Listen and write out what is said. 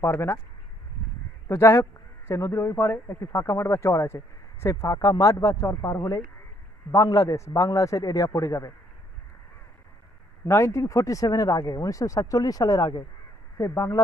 পারবে না। তো যাই হোক, সে নদীর ওই পারে একটি ফাঁকা মাঠ বা চর আছে, সেই ফাঁকা মাঠ বা চর পার হলেই বাংলাদেশের এরিয়া পড়ে যাবে। 1947-এর আগে, 1947 সালের আগে সেই বাংলা।